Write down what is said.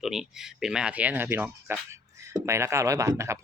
ตัวนี้เป็นไม้อาแท้นะครับพี่น้องครับ ใบละ900 บาทนะครับ